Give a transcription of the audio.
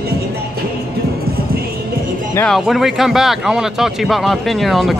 Now, when we come back, I want to talk to you about my opinion on the